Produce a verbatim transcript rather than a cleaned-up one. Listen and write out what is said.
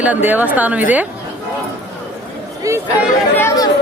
దేవస్థానం ఇదే.